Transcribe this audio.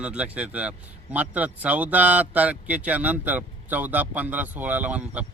लक्षात येतं. मात्र 14 तारखेच्या नंतर 14, 15, 16ला म्हणतात.